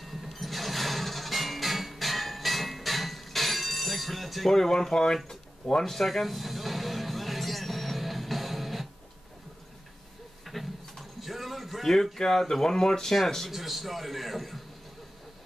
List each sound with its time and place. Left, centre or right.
0.0 s music: centre
4.5 s speech: centre
5.9 s music: centre
10.4 s a sound: centre
11.8 s speech: centre
13.1 s speech: centre
13.5 s a man's voice: centre